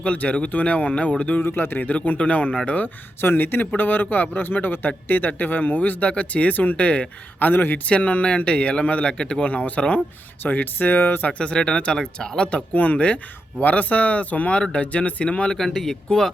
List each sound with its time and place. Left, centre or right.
0.0 s speech: left
1.4 s speech: left
1.8 s speech: left
3.2 s speech: left
7.3 s speech: left
7.9 s speech: left
11.3 s speech: left
12.5 s speech: left
15.5 s speech: centre